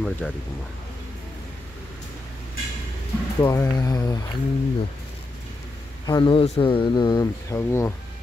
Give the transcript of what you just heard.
마리짜리구만. 또 한 어선은 병어.